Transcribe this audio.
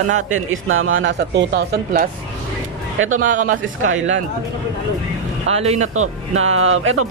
Natin is na mga nasa 2,000 plus. Ito mga kamas, Skyland. Alloy na to. Na ito.